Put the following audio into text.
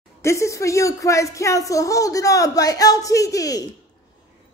This is for you, Christ Council, Holding On by LTD.